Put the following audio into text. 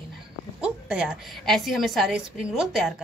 बिल्कुल तैयार। ऐसे हमें सारे स्प्रिंग रोल तैयार कर।